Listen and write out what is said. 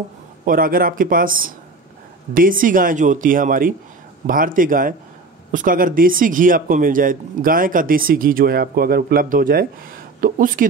और अगर आपके पास देसी गाय जो होती है हमारी भारतीय गाय, उसका अगर देसी घी आपको मिल जाए, गाय का देसी घी जो है आपको अगर उपलब्ध हो जाए, तो उसकी।